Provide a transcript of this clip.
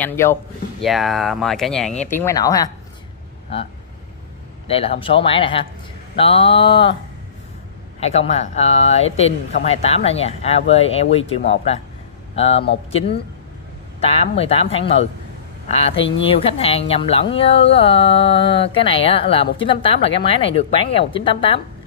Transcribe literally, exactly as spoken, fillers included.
Nhanh vô và mời cả nhà nghe tiếng máy nổ ha. Đó. Đây là thông số máy này ha. Nó hai không ha, uh, không hai tám nè nha, a vê e quy trừ một nè, uh, một chín tám tám tháng mười. À, thì nhiều khách hàng nhầm lẫn với uh, cái này á, là một chín tám tám là cái máy này được bán ra một chín tám tám.